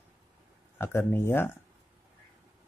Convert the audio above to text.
అకర్ణీయ.